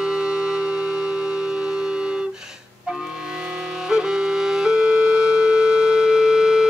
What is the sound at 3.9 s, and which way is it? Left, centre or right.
Music, centre.